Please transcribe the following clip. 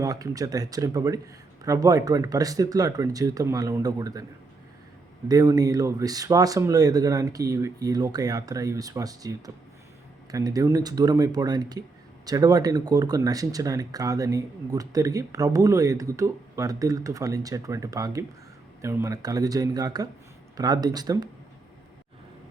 వాక్యం చేత హెచ్చరింపబడి, ప్రభు అటువంటి పరిస్థితుల్లో అటువంటి జీవితం మాలో ఉండకూడదని, దేవునిలో విశ్వాసంలో ఎదగడానికి ఈ లోకయాత్ర, ఈ విశ్వాస జీవితం. కానీ దేవుని నుంచి దూరం అయిపోవడానికి, చెడవాటిని కోరుకొని నశించడానికి కాదని గుర్తెరిగి ప్రభువులో ఎదుగుతూ వర్ధిల్లుతూ ఫలించేటువంటి భాగ్యం దేవుడు మనకు కలగజేయను గాక. ప్రార్థించుదాం.